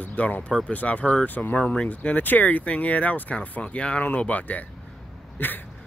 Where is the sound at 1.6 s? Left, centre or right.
Left.